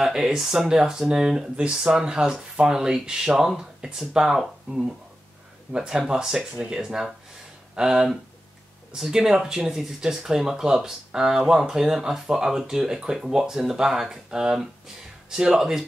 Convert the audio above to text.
It is Sunday afternoon. The sun has finally shone. It's about 10 past 6, I think it is now. So give me an opportunity to just clean my clubs. While I'm cleaning them, I thought I would do a quick what's in the bag. See a lot of these